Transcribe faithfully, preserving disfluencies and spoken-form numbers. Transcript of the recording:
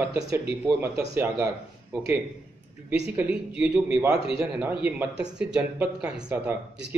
मत्स्य depot, मत्स्य आगार। Okay, basically ये जो मेवात रीजन है ना, ये मत्स्य जनपद का हिस्सा था, जिसकी।